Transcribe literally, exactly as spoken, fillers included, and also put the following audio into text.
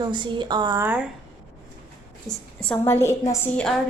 Itong C R. Is- Isang maliit na C R.